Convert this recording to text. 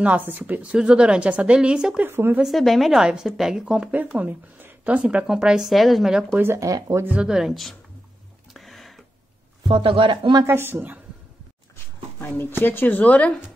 Nossa, se o desodorante é essa delícia, o perfume vai ser bem melhor. Aí você pega e compra o perfume. Então, assim, pra comprar as cegas, a melhor coisa é o desodorante. Falta agora uma caixinha. Aí, meti a tesoura.